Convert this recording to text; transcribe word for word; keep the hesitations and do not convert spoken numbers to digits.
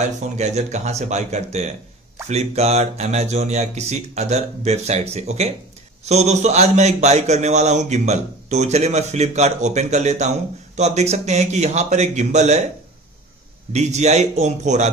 Phone gadget कहां से by करते हैं, फ्लिपकार्ट, अमेज़न या किसी अदर वेबसाइट से। ओके सो दोस्तों आज मैं एक बाई करने वाला हूं गिम्बल। तो चलिए मैं फ्लिपकार्ट ओपन कर लेता हूं। तो आप देख सकते हैं कि यहां पर एक गिम्बल है D J I Om four. आप।